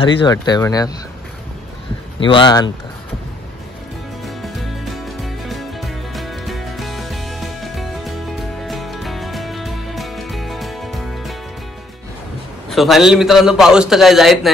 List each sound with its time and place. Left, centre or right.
0.0 s speech: centre
2.1 s speech: centre
4.2 s music: centre
12.6 s a man's voice: centre